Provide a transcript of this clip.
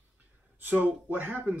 So what happens